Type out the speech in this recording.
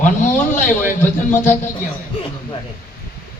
ફોનમાં ઓનલાઈન હોય, ભજનમાં થાકી ગયા હોય.